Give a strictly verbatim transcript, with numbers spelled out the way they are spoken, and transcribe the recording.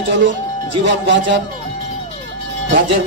চলুন, জীবন বাঁচান। রাজ্যের।